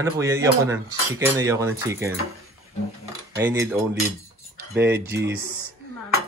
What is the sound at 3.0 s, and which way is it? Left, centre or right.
Cutlery, centre.